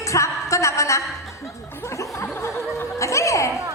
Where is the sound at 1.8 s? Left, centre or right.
Left.